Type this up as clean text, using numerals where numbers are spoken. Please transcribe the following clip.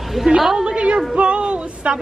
Oh, look at your bow. Stop.